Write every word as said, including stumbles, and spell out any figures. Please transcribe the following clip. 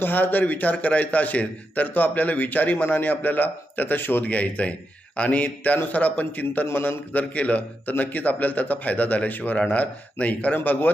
हा जर विचार करायचा असेल तर तो आपल्याला विचारी मनाने आपल्याला त्याचा शोध घ्यायचा आहे आणि त्यानुसार आपण चिंतन मनन जर केलं तर नक्कीच आपल्याला त्याचा फायदा झाल्याशिवाय राहणार नाही. कारण भगवत.